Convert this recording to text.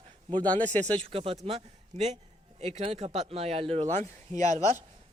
Buradan da ses açıp kapatma ve ekranı kapatma ayarları olan yer var.